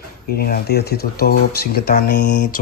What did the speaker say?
Ini nanti ya ditutup singketane.